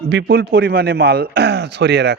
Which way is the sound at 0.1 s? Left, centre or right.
Right.